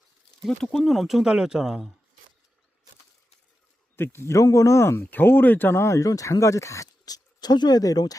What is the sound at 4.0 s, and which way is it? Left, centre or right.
Speech, left.